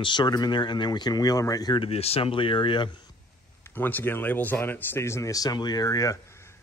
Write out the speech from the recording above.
Sort them in there, and then we can wheel them right here to the assembly area. Once again, labels on it, stays in the assembly area.